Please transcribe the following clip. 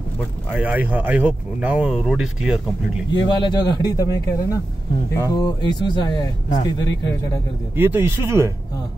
But I hope now road is clear completely. ये वाला जो गाड़ी था मैं कह रहा ना, एक वो इसुज़ु आया है, उसके इधर ही खड़ा कर दिया। ये तो इसुजू है। हाँ।